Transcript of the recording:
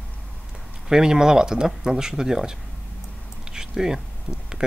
Времени маловато, да? Надо что-то делать. 4. Пока.